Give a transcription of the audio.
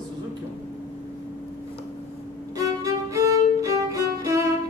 Suzuki.